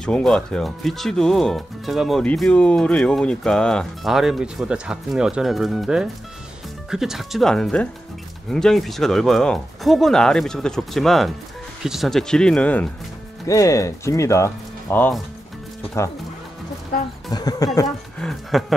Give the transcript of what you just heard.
좋은 것 같아요. 비치도 제가 뭐 리뷰를 읽어보니까 아하렘 비치보다 작네 어쩌네 그러는데 그렇게 작지도 않은데 굉장히 비치가 넓어요. 폭은 아하렘 비치보다 좁지만 비치 전체 길이는 꽤 깁니다. 아, 좋다. 좋다. 가자.